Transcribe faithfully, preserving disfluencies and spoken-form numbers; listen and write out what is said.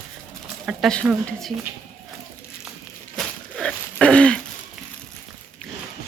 আটটার সময় উঠেছি।